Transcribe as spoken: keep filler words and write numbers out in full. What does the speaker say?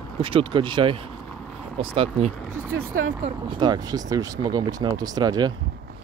Puściutko dzisiaj. Ostatni. Wszyscy już stoją w korku. Tak, wszyscy już mogą być na autostradzie.